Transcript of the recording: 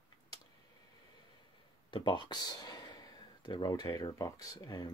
The box, the rotator box.